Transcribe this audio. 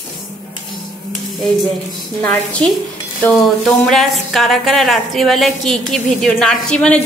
এই যে নাড়ছি। তো তোমরা কারা কারা রাত্রিবেলায় কি কি ভিডিও নাড়ছি মানে।